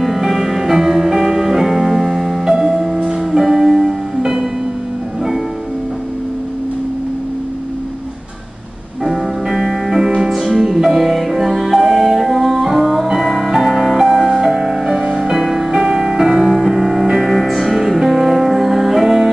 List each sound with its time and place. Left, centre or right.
0.0 s music: centre
9.0 s music: centre
10.5 s music: centre
14.0 s music: centre
14.4 s music: centre